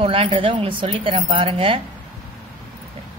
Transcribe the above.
போடலான்றதை உங்களுக்கு சொல்லித்தரேன் பாருங்கள்.